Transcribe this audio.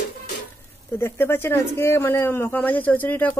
তো দেখতে পাচ্ছেন আজকে মানে মকা মাছের চচ্চড়িটা।